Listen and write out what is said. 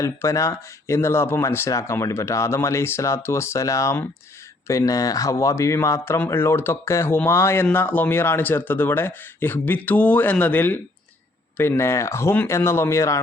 കൽപ്പന എന്നുള്ളത് അപ്പം മനസ്സിലാക്കാൻ വേണ്ടി പറ്റും. ആദം അലൈഹി സ്വലാത്തു വസ്സലാം പിന്നെ ഹവ്വാ ബീവി മാത്രം ഉള്ളിടത്തൊക്കെ ഹുമാ എന്ന ലൊമീറാണ് ചേർത്തത്. ഇവിടെ ഇഹ്ബിത്തു എന്നതിൽ പിന്നെ ഹും എന്ന ലൊമീറാണ്.